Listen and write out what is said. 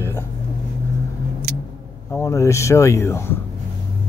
I wanted to show you.